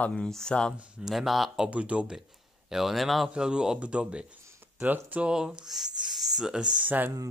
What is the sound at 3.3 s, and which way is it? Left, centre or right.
Speech, centre.